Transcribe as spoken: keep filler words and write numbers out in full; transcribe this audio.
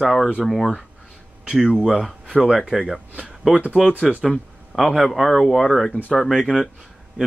hours or more to uh, fill that keg up. But with the float system, I'll have R O water. I can start making it.